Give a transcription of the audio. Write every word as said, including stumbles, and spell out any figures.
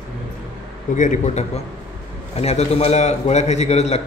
बघूया, रिपोर्ट दाखवा. आणि आता तुम्हाला गोळ्या खायची गरज लागते?